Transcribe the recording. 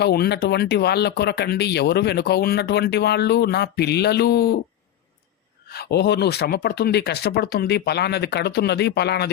ఉన్నటువంటి వాళ్ళ కొరకండి. ఎవరు వెనుక ఉన్నటువంటి వాళ్ళు? నా పిల్లలు. ఓహో, నువ్వు శ్రమపడుతుంది, కష్టపడుతుంది, పలానది కడుతున్నది, పలానది.